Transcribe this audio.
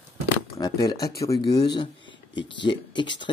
Qu'on appelle à queue rugueuse et qui est